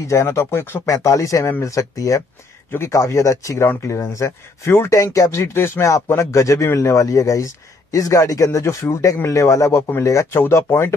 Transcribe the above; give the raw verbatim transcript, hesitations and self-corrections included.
जाए ना तो आपको एक सौ पैंतालीस एम एम मिल सकती है, जो कि काफी ज्यादा अच्छी ग्राउंड क्लियरेंस है। Fuel tank capacity तो इसमें आपको ना गजब ही मिलने वाली है गाइस। इस गाड़ी के अंदर जो फ्यूल टैंक मिलने वाला है वो आपको मिलेगा चौदह पॉइंट।